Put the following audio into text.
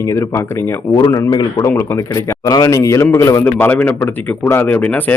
நீங்கள் எதிர்பார்க்குறீங்க? ஒரு நன்மைகள் கூட உங்களுக்கு வந்து கிடைக்காது. அதனால் நீங்கள் எலும்புகளை வந்து பலவீனப்படுத்திக்க கூடாது அப்படின்னா.